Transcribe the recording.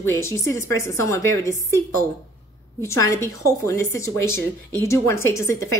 Wish. You see this person, someone very deceitful. You're trying to be hopeful in this situation, and you do want to take this leap of faith.